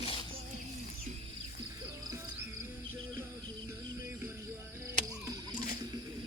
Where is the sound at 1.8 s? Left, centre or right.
Right.